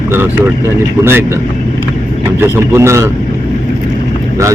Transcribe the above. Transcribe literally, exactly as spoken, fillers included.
करावंसं वाटतं आणि पुन्हा एकदा आमच्या संपूर्ण.